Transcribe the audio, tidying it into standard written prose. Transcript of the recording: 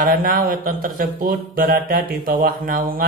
Karena weton tersebut berada di bawah naungan.